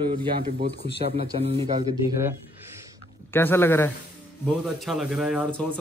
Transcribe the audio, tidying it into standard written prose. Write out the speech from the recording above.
और यहाँ पे बहुत खुश है, अपना चैनल निकाल के देख रहा है। कैसा लग रहा है? बहुत अच्छा लग रहा है यार। 100।